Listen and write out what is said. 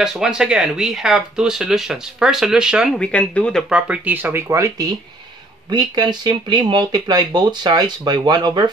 Yes, once again, we have two solutions. First solution, we can do the properties of equality. We can simply multiply both sides by 1 over